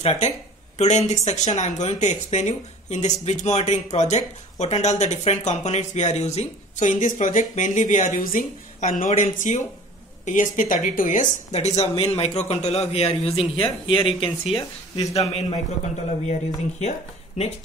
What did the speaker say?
Tech. Today in this section I am going to explain you in this bridge monitoring project what and all the different components we are using. So in this project mainly we are using a NodeMCU ESP32S, that is our main microcontroller we are using here. Here you can see here, this is the main microcontroller we are using here. Next